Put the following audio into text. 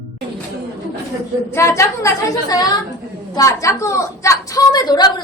자, 짝꿍 다 찾으셨어요? 자, 짝꿍, 처음에 노라.